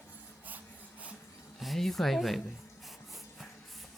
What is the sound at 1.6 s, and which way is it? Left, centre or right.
Speech, centre.